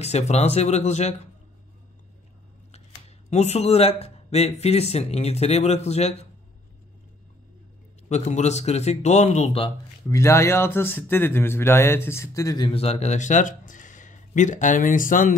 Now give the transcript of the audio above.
ise Fransa'ya bırakılacak. Musul, Irak ve Filistin İngiltere'ye bırakılacak. Bakın burası kritik. Doğu Anadolu'da Vilayat-ı Sitte dediğimiz arkadaşlar bir Ermenistan.